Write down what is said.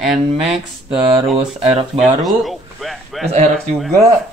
NMAX, terus Aerox baru, terus Aerox juga.